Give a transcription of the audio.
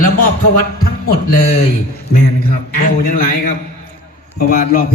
แล้วมอบเข้าวัดทั้งหมดเลย แมนครับโอ้ยังหลายครับ เพราะว่ารอบ